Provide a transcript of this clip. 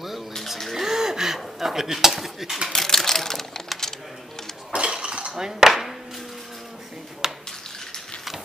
Little easier. Okay. 1, 2, 3, 4.